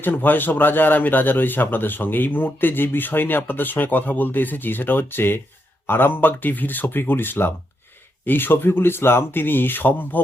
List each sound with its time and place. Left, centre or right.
0.0 s a man's voice: left